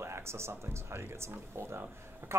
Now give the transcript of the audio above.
to access something, so how do you get someone to pull down? A